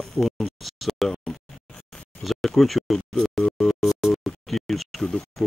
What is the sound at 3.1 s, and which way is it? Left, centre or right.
Music, centre.